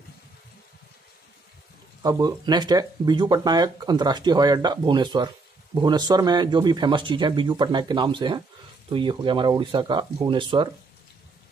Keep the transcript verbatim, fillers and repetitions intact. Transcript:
अब नेक्स्ट है बीजू पटनायक अंतर्राष्ट्रीय हवाई अड्डा भुवनेश्वर। भुवनेश्वर में जो भी फेमस चीज़ है बीजू पटनायक के नाम से है, तो ये हो गया हमारा उड़ीसा का भुवनेश्वर।